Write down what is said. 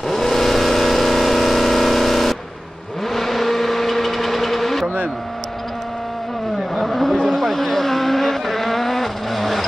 Quand même. Ils aiment pas les.